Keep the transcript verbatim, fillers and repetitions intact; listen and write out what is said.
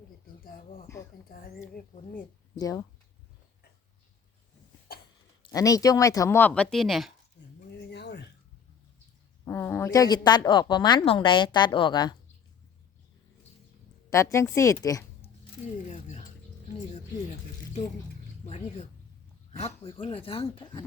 เป็นตาว่าก็เป็นตาที่ไปผลมีด เดี๋ยว อันนี้จงไว้ถมอบวัติเนี่ย มือยาวๆน่ะ อ๋อเจ้าจะตัดออกประมาณหมองใดตัดออกอ่ะ ตัดจังซี่ติ นี่แหละเนี่ยนี่ก็พี่แหละไปตรงมานี่ก็หักไปคนละทาง.